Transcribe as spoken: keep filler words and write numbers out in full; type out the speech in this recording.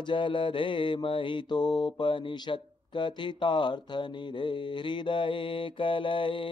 जलधे महितोपनिषत्कथितार्थनिधे हृदये कलये।